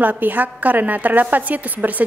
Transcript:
Pihak karena terdapat situs bersejarah.